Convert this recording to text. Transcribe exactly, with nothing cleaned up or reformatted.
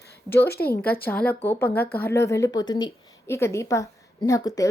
జ్యోత్స్న ఇంకా చాలా కోపంగా కారులో వెళ్ళిపోతుంది. ఇక దీప, నాకు తెలుసు.